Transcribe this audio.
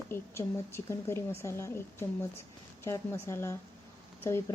1 चम्मच chicken curry मसाला, 1 चम्मच चाट मसाला, चवीप्रमाणे.